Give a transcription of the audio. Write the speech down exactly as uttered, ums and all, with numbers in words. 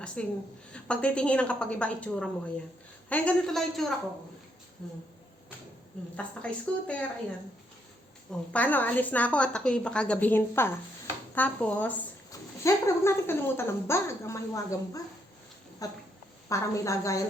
As in, pagtitinginan kapag iba itsura mo, ayan. Ayan, ganito lang itsura ko. Hmm. Hmm. Tapos naka-scooter, ayan. Oh, paano? Alis na ako at ako'y baka gabihin pa. Tapos, syempre, huwag natin kalimutan ang bag, ang mahiwagang bag. At para may lagayan.